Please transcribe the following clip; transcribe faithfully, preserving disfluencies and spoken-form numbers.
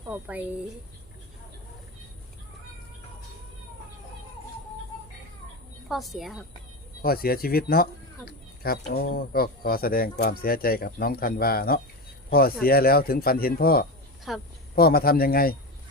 พ่อไป พ่อเสียครับ พ่อเสียชีวิตเนาะ ครับ ครับโอ้ก็ขอแสดงความเสียใจกับน้องธันวาเนาะพ่อเสียแล้วถึงฝันเห็นพ่อ ครับ พ่อมาทำยังไง